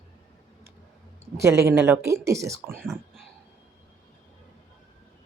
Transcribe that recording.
జల్లి గిన్నెలోకి తీసేసుకుంటున్నాను.